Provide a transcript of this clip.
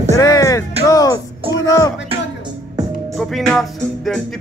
3, 2, 1. ¿Qué opinas del tipo?